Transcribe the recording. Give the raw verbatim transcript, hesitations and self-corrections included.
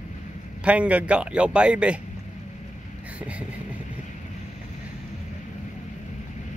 Panga got your baby.